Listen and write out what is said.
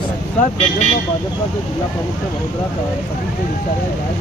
સાહેબ, કરજણમાં ભાજપના જે જિલ્લા પ્રમુખ છે વડોદરા, સતીશભાઈ વિસારિયા જાહેર.